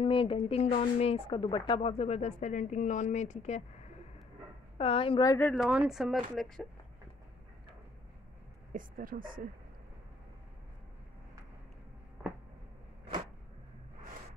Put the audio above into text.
में, denting lawn में। इसका दुपट्टा बहुत ज़बरदस्त है डेंटिंग लॉन में, ठीक है। Embroidered lawn summer collection इस तरह से।